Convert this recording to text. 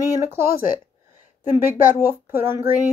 In the closet. Then Big Bad Wolf put on Granny's